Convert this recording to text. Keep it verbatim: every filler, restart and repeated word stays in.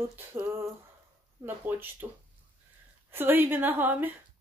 Э, на почту своими ногами.